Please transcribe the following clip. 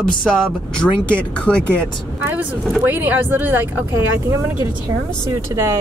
Sub, drink it, click it. I was waiting. I was literally like, okay, I think I'm gonna get a tiramisu today.